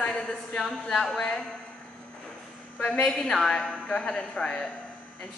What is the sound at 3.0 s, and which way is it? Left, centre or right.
A woman's voice, centre.